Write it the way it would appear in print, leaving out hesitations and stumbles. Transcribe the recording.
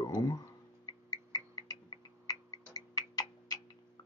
Boom.